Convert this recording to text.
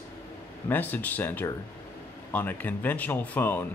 Message Center on a conventional phone.